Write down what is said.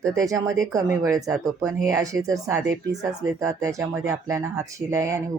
तर त्याच्यामध्ये कमी वेळ जातो. पण हे असे जर साधे पीस असले तर त्याच्यामध्ये आपल्याला हातशिलाई आणि.